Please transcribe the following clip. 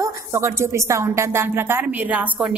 ఒకటి చూపిస్తూ ఉంటాను, దాని ప్రకారం మీరు రాసుకోండి.